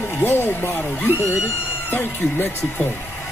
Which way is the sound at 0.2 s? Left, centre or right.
Left.